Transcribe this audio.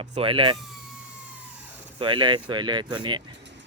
สวยเลย สวยเลย สวยเลยตัวนี้